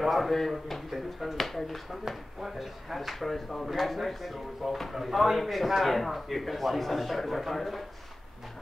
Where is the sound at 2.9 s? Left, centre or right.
Centre.